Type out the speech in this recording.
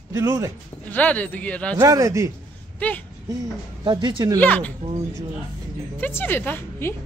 འདི་ལུག་རེད། ར་རེད་འདུག་གི་ར། ར་རེད་འདི། དེ། ད་འདི་ཅི་ནི་ལ་ལོ་དཀོན་མཆོག་གསུམ། དེ་ཅི་རེད་ད་ཡིན།